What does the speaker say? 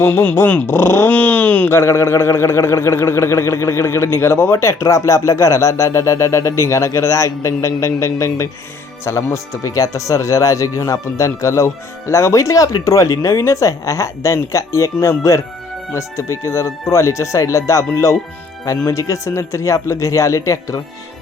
बुम बुम बुम बुम गडगड गडगड गडगड गडगड गडगड गडगड गडगड गडगड गडगड निघाला बाबा ट्रॅक्टर आपल्या आपल्या घराला. डा डा डा डा डा डा ढिंगाणा करत आग डंग डंग डंग डंग डंग डंग. चला मस्तपैकी आता सर्जा राजा घेऊन आपण दणका लावू. लागा बघितलं का आपली ट्रॉली नवीनच आहे. आहा दणका एक नंबर. मस्तपैकी जरा ट्रॉलीच्या साईडला दाबून लावू आणि म्हणजे कसं नंतर हे आपलं घरी आले ट्रॅक्टर.